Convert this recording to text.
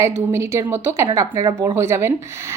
2 মিনিটের মতো, কেননা আপনারা বোর হয়ে যাবেন।